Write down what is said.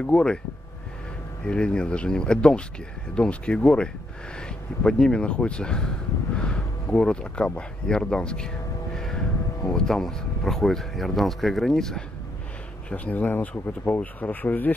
Горы, или нет, даже не Эдомские горы. И под ними находится город Акаба, иорданский. Вот там вот проходит иорданская граница. Сейчас не знаю, насколько это получится хорошо здесь.